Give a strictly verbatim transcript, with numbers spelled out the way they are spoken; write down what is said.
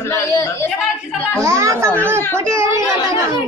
ए, तपाईँको फोटो।